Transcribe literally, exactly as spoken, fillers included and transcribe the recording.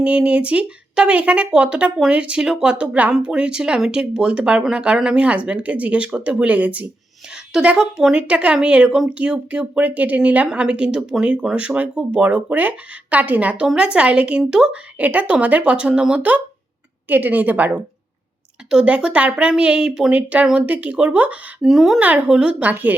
নিয়ে নিয়েছি। তবে এখানে কতটা পনির ছিল, কত গ্রাম পনির ছিল আমি ঠিক বলতে পারবো না, কারণ আমি হাজব্যান্ডকে জিজ্ঞেস করতে ভুলে গেছি। তো দেখো পনিরটাকে আমি এরকম কিউব কিউব করে কেটে নিলাম। আমি কিন্তু পনির কোনো সময় খুব বড় করে কাটি না, তোমরা চাইলে কিন্তু এটা তোমাদের পছন্দ মতো কেটে নিতে পারো। তো দেখো তারপরে আমি এই পনিরটার মধ্যে কি করব, নুন আর হলুদ মাখিয়ে।